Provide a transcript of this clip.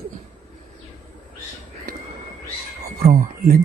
அப்புறம் லெட்.